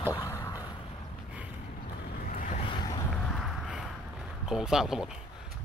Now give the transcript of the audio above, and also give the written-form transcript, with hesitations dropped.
ตก โครงสร้างทั้งหมด